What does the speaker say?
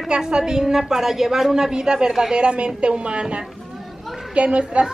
Casa digna para llevar una vida verdaderamente humana. Que nuestras